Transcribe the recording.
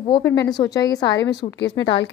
वो फिर मैंने सोचा ये सारे मैं सूटकेस में डाल के।